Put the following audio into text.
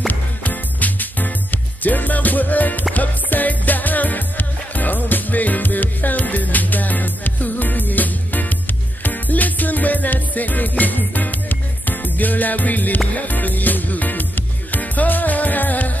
Turn my world upside down. Oh, baby, round and round. Ooh, yeah. Listen when I say, girl, I really love you. Oh.